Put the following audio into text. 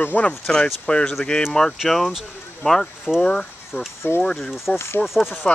One of tonight's players of the game, Mark Jones. Mark, 4 for 4. Did you 4 for 4, 4 for 5?